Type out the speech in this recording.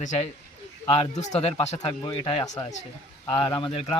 চাই আর দুস্থদের পাশে থাকবো, এটাই আশা আছে। আর আমাদের গ্রাম।